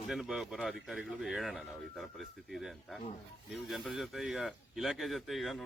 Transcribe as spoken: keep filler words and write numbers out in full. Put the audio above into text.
ಮುಂದಿನ ಬ- ಬರೋ ಅಧಿಕಾರಿಗಳಿಗೂ ಹೇಳೋಣ ನಾವು ಈ ತರ ಪರಿಸ್ಥಿತಿ ಇದೆ ಅಂತ. ನೀವು ಜನರ ಜೊತೆ, ಈಗ ಇಲಾಖೆ ಜೊತೆ ಈಗ.